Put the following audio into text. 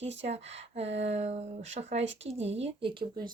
Якісь шахрайські дії, які будуть.